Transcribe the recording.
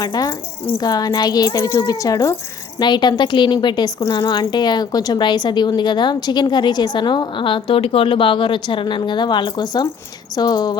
ఇంకా నాగి అయితే అవి చూపించాడు. నైట్ అంతా క్లీనింగ్ పెట్టేసుకున్నాను. అంటే కొంచెం రైస్ అది ఉంది కదా, చికెన్ కర్రీ చేశాను. తోటి కోళ్ళు బావగారు వచ్చారన్నాను కదా వాళ్ళ కోసం. సో.